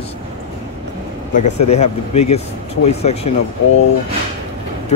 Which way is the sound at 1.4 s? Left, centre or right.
Left.